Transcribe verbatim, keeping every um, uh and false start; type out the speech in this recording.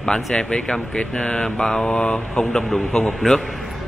Bán xe với cam kết bao không đâm đụng, không ngập nước.